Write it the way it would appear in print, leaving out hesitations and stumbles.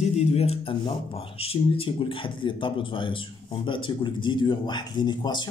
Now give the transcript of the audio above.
Déduire ان voilà، شتي ملي تيقول لك حدد لي tableau de variation ومن بعد تيقول لك déduire واحد l'inéquation.